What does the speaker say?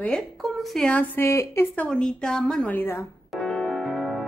Ver cómo se hace esta bonita manualidad.